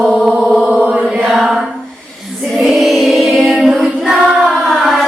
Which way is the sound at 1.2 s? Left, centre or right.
Centre.